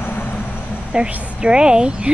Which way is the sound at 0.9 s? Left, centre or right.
Right.